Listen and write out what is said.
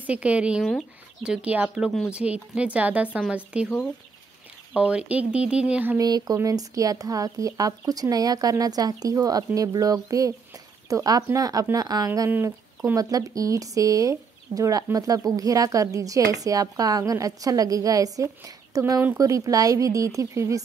से कह रही हूँ जो कि आप लोग मुझे इतने ज़्यादा समझते हो। और एक दीदी ने हमें कमेंट्स किया था कि आप कुछ नया करना चाहती हो अपने ब्लॉग पे, तो आप ना अपना आंगन को मतलब ईंट से जोड़ा मतलब घेरा कर दीजिए, ऐसे आपका आंगन अच्छा लगेगा ऐसे। तो मैं उनको रिप्लाई भी दी थी, फिर भी।